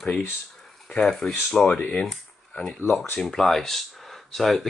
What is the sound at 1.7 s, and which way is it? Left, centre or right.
Speech, left.